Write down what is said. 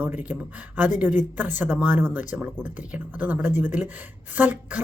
കൊണ്ടിരിക്കുമ്പം അതിന്റെ ഒരു ഇത്ര ശതമാനമെന്ന് വെച്ച് നമ്മൾ കൊടുത്തിരിക്കണം. അത് നമ്മുടെ ജീവിതത്തിൽ സൽക്കർമ്മ.